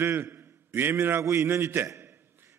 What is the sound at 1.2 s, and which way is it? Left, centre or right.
Speech, right.